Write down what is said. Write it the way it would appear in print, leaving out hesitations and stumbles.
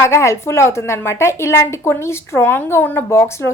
బాగా హెల్ప్ఫుల్ అవుతుంది అనమాట. ఇలాంటి కొన్ని స్ట్రాంగ్గా ఉన్న బాక్స్లో.